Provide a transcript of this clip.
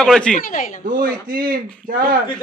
করেছি। 2 3 4।